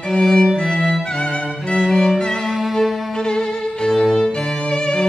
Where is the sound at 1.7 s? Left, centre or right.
Centre.